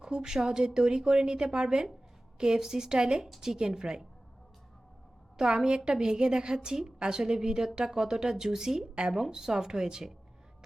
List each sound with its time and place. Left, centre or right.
0.0 s a woman's voice: centre
5.4 s a woman's voice: centre